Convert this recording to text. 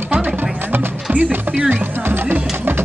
Symphonic Band, Music Theory Composition,